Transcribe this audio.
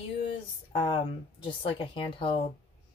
Use just like a handheld